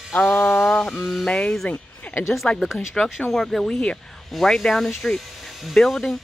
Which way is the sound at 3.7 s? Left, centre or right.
Centre.